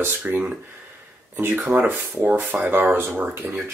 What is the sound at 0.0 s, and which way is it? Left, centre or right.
Speech, right.